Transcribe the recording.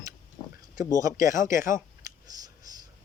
จุบบัวครับแก่เข้าแก่เข้า